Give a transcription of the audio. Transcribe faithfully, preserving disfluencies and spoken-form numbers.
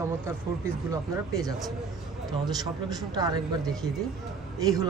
চমৎকার ফোর পিসগুলো আপনারা পেয়ে যাচ্ছেন। তো আমাদের শপ লোকেশনটা আরেকবার দেখিয়ে দিই। এই হলো।